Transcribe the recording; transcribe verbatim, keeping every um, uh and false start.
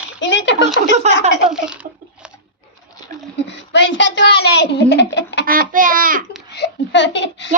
એને તો પૈસા તો આલે. આપે આ.